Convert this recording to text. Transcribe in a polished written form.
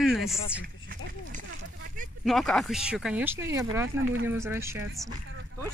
Ну а как еще? Конечно, и обратно будем возвращаться.